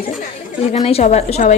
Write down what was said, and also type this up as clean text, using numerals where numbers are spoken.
সেখানেই সবাই।